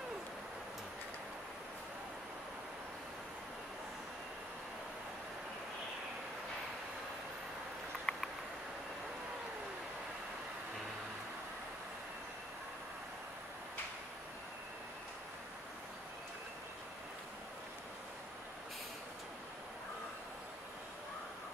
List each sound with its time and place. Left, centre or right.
8.1 s patter: centre